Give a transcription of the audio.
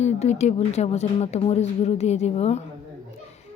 2 table চামচের মতো মরিচ গুঁড়ো দিয়ে দিব।